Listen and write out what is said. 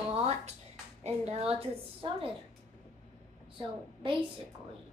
A lot, and let's get started. So basically,